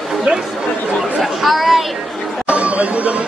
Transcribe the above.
All right.